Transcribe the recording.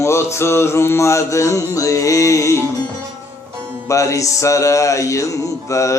Oturmadın mı bari sarayında?